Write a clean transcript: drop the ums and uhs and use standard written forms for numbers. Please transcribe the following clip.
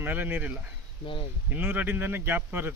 ಮೇಲೆ ನೀರಿಲ್ಲ. ಮೇಲೆ 200 ಅಡಿಯಿಂದನೇ ಗ್ಯಾಪ್ ಬರುತ್ತೆ.